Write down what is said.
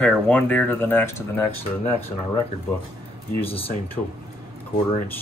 Compare one deer to the next, to the next, to the next in our record book. Use the same tool. 1/4 inch.